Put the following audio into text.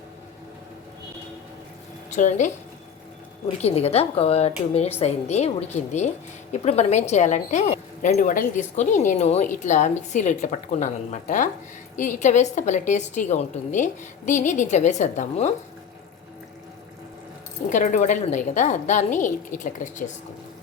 చూడండి, ఉడికింది కదా, ఒక 2 మినిట్స్ అయింది, ఉడికింది. ఇప్పుడు మనం ఏం చేయాలంటే 2 వడలు తీసుకొని నేను ఇట్లా మిక్సీలో ఇట్లా పట్టుకున్నాను అనమాట. ఇట్లా వేస్తే భలే టేస్టీగా ఉంటుంది. దీన్ని దీంట్లో వేసేద్దాము. ఇంకా 2 వడలు ఉన్నాయి కదా, దాన్ని ఇట్లా క్రష్ చేసుకుందాం.